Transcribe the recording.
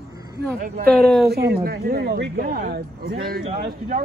You got fat ass on my pillow. God Okay. Guys, can y'all